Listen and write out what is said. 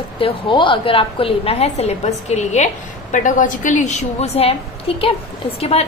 सकते हो अगर आपको लेना है सिलेबस के लिए। पेडागॉजिकल इश्यूज हैं, ठीक है। इसके बाद